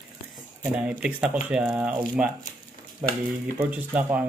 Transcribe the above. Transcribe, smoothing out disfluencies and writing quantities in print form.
Kanang i-flex na ko siya ugma. Bali, gi-purchase na ko ang